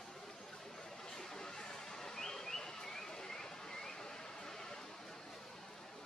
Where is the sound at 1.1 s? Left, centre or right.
Centre.